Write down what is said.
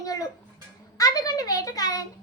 കഴിഞ്ഞുള്ളൂ. അതുകൊണ്ട് വേട്ടക്കാരൻ.